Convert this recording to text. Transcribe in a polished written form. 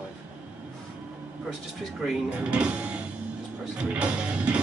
Just press green, everyone. Just press green.